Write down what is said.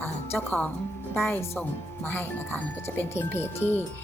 เจ้าของได้ส่งมาให้นะคะนี่ก็จะเป็น template ที่